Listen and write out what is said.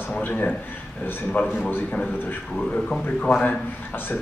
Samozřejmě s invalidním vozíkem je to trošku komplikované a se.